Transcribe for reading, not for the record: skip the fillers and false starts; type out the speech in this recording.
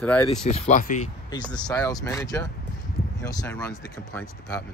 Today, this is Fluffy. He's the sales manager. He also runs the complaints department.